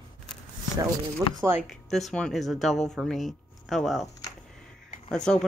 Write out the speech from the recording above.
So it looks like this one is a double for me. Oh well. Let's open.